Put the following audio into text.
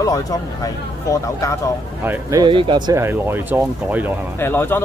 內裝而係貨斗加裝。係，你哋呢架車係內裝改咗係嘛？內裝。